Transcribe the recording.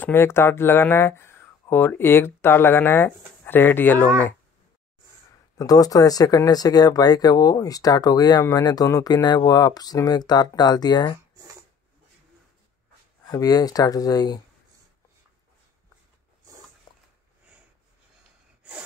उसमें एक तार लगाना है और एक तार लगाना है रेड येलो में। तो दोस्तों ऐसे करने से क्या है, बाइक है वो स्टार्ट हो गई है। मैंने दोनों पिन है वो आपस में एक तार डाल दिया है, अब ये स्टार्ट हो जाएगी।